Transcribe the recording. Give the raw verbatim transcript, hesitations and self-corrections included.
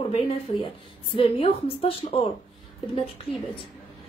وأربعين الف ريال، سبعمية وخمسطاش الاورو البنات القليبات.